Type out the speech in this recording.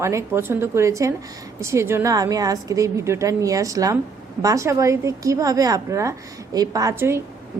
অনেক পছন্দ করেছেন, সেজন্য আমি আজকের এই ভিডিওটা নিয়ে আসলাম। বাসা বাড়িতে কিভাবে আপনারা এই 5ই।